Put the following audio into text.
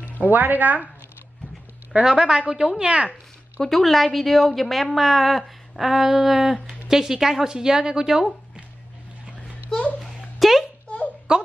Qua đi con. Rồi thôi bye bye cô chú nha. Cô chú like video giùm em Chase Sky House nha cô chú. Chí. Con.